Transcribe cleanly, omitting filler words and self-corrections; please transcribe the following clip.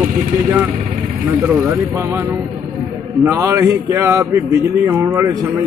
کیتے جان، میں دروزہ نہیں پاواں نوں۔ نال ہی کہیا وی بجلی آؤن والے سمیں۔